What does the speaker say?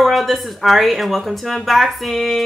World, this is Ari and welcome to Unboxing.